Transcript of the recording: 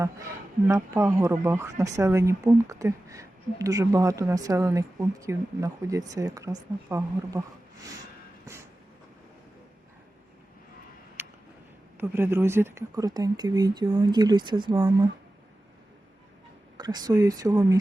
На пагорбах населені пункти. Дуже багато населених пунктів знаходяться якраз на пагорбах. Добре, друзі, таке коротеньке відео. Ділюся з вами красою цього міста.